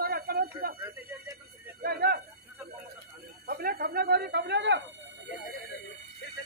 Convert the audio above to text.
ಕಬ್ಲೆ ಕಬ್ಲೆ ಗೋರಿ ಕಬ್ಲೆಗ.